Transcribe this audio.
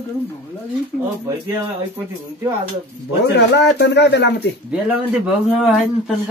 भइदिए ऐपट्टि हुन्थ्यो आज। भोग रहला तनका बेलामा। बेलामा भोग होइन। तनका।